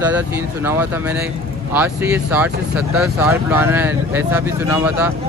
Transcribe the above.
ज़्यादा सीन सुना हुआ था मैंने। आज से ये 60 से 70 साल पुराना है ऐसा भी सुना हुआ था।